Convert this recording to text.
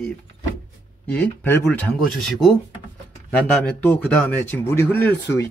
이 밸브를 잠궈 주시고 난 다음에 또 그 다음에 지금 물이 흘릴 수